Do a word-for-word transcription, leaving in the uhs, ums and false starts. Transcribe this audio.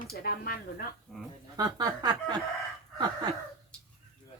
เสือดำมันหรือเนาะ อืม